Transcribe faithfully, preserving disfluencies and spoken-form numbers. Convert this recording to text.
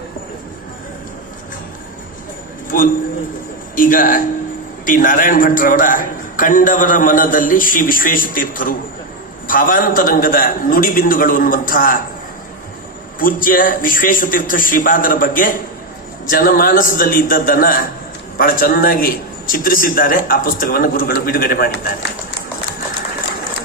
ಪು- ಈಗ ಟಿ ನಾರಾಯಣ ಭಟ್ರವರ ಕಂಡವರ ಮನದಲ್ಲಿ ಶ್ರೀ ವಿಶ್ವೇಶತೀರ್ಥರು ಭಾವಾಂತರಂಗದ ನುಡಿಬಿಂದುಗಳು ಅನ್ನುವಂತಹ ಪೂಜ್ಯ ವಿಶ್ವೇಶತೀರ್ಥ ಶ್ರೀಪಾದರ ಬಗ್ಗೆ ಜನಮಾನಸದಲ್ಲಿ ಇದ್ದದ್ದನ್ನ ಬಹಳ ಚೆನ್ನಾಗಿ ಚಿತ್ರಿಸಿದ್ದಾರೆ. ಆ ಪುಸ್ತಕವನ್ನು ಗುರುಗಳು ಬಿಡುಗಡೆ ಮಾಡಿದ್ದಾರೆ.